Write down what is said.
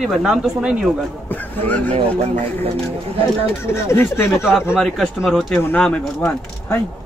नाम तो सुना ही नहीं होगा। रिश्ते में तो आप हमारे कस्टमर होते हो, नाम है भगवान। हाय।